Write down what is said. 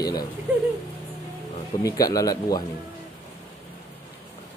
Lah. Pemikat lalat buah ni.